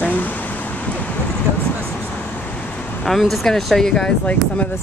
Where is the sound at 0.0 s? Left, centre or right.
Left.